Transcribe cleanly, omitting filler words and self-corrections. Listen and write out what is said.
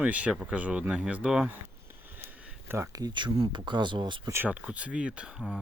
Ну і ще покажу одне гніздо. Так, і чому показував спочатку цвіт?